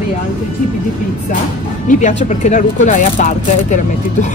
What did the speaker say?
Altri tipi di pizza mi piace perché la rucola è a parte e te la metti tu.